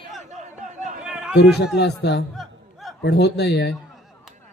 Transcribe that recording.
करू शकला असता, पण होत नाही आहे.